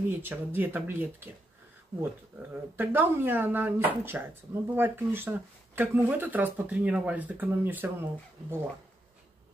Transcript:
Вечера, две таблетки. Вот. Тогда у меня она не случается. Но бывает, конечно, как мы в этот раз потренировались, так она мне все равно была.